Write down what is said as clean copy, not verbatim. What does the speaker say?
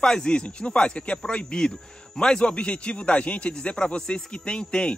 Faz isso, a gente não faz, que aqui é proibido. Mas o objetivo da gente é dizer para vocês que tem.